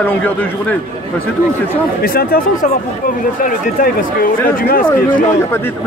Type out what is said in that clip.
À longueur de journée. Enfin, c'est tout, c'est simple. Mais c'est intéressant de savoir pourquoi vous êtes là, le détail, parce qu'au-delà du masque, il y a toujours. Non, il n'y a pas de détail.